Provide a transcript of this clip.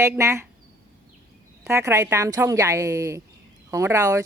ๆนะ ถ้าใครตามช่องใหญ่ ของเรา